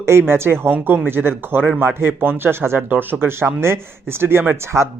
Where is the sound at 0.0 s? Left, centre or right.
Right.